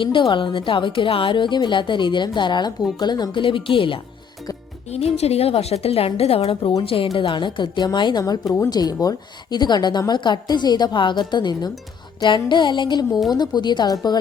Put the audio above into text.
നീണ്ടു വളർന്നിട്ട് അവയ്ക്കൊരു ആരോഗ്യമില്ലാത്ത രീതിയിലും ധാരാളം പൂക്കളും നമുക്ക് ലഭിക്കുകയില്ല. അഡീനിയം ചെടികൾ വർഷത്തിൽ 2 തവണ പ്രൂൺ ചെയ്യേണ്ടതാണ്. കൃത്യമായി നമ്മൾ പ്രൂൺ ചെയ്യുമ്പോൾ ഇത് കണ്ടോ, നമ്മൾ കട്ട് ചെയ്ത ഭാഗത്ത് നിന്നും 2 അല്ലെങ്കിൽ 3 പുതിയ തളിർപ്പുകൾ.